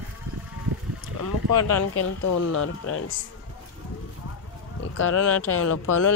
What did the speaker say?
అమ్ముకోవడానికి వెళ్తూ ఉన్నారు ఫ్రెండ్స్. ఈ కరోనా టైంలో పనులు.